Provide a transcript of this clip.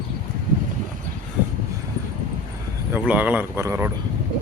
எவ்வளோ அகலம் இருக்குது பாருங்கள் ரோடு.